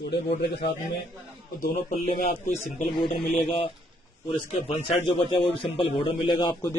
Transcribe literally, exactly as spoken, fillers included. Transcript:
चौड़े बॉर्डर के साथ में, और दोनों पल्ले में आपको सिंपल बॉर्डर मिलेगा और इसके वन साइड जो बचा है वो भी सिंपल बॉर्डर मिलेगा आपको।